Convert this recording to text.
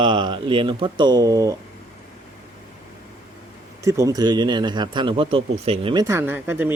เหรียญหลวงพ่อโต ที่ผมถืออยู่เนี่ยนะครับท่านหลวงพ่อโตปลุกเสกไหมไม่ทันนะก็จะมี